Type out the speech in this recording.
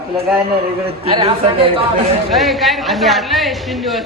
आपलं काय नाही रे, इकडे 3 दिवसाचा experience. 3 दिवस.